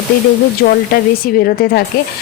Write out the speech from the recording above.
দেখবে জলটা বেশি বেরোতে থাকে।